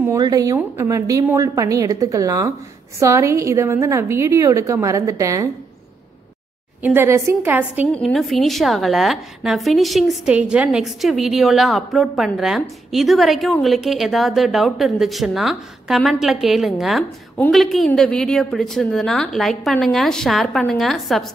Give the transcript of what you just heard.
மோல்டையும் நம்ம டிமோல்ட் பண்ணி எடுத்துக்கலாம். சாரி, இதை வந்து நான் வீடியோ எடுக்க மறந்துட்டேன். இந்த ரெசின் காஸ்டிங் இன்னும் ஃபினிஷ் ஆகலை. நான் ஃபினிஷிங் ஸ்டேஜை நெக்ஸ்ட் வீடியோவில் அப்லோட் பண்ணுறேன். இது வரைக்கும் உங்களுக்கு ஏதாவது டவுட் இருந்துச்சுன்னா கமெண்ட்டில் கேளுங்க. உங்களுக்கு இந்த வீடியோ பிடிச்சிருந்ததுன்னா லைக் பண்ணுங்கள், ஷேர் பண்ணுங்கள், சப்ஸ்கிரைப்.